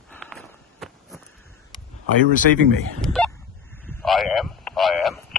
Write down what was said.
Are you receiving me? I am.